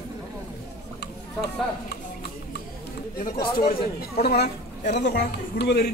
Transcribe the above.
এত কষ্ট করেছে। ফটো মারা, এটা তো করা, গ্রুপে।